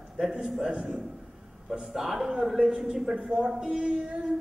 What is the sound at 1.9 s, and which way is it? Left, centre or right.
Speech, centre.